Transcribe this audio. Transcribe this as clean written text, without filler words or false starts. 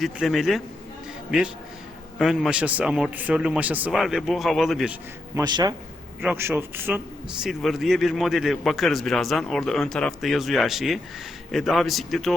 Kilitlemeli bir ön maşası, amortisörlü maşası var ve bu havalı bir maşa. RockShox'un Silver diye bir modeli, bakarız birazdan. Orada ön tarafta yazıyor her şeyi. Dağ bisikleti.